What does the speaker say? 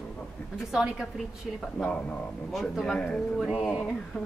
Non ci sono i capricci, No, no, non c'è molto niente, maturi. No.